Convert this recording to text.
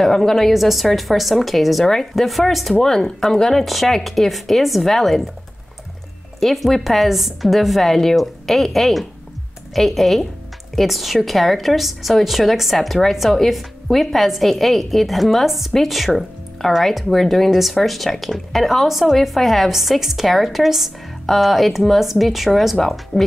I'm gonna use assert for some cases, all right? The first one, I'm gonna check if isValid. If we pass the value AA, AA, it's two characters, so it should accept, right? So if we pass AA, it must be true. All right, we're doing this first checking. And also if I have 6 characters, it must be true as well.